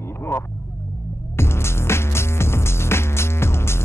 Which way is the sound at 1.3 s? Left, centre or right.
Left.